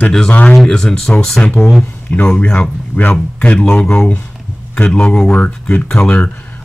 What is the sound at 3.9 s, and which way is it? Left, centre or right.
Speech, left.